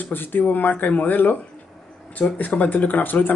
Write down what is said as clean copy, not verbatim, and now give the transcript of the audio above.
Dispositivo, marca y modelo. Es compatible con absolutamente.